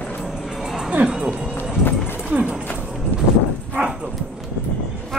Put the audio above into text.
Tuh. Tuh.